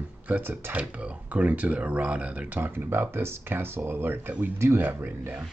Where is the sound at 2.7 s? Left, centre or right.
Right.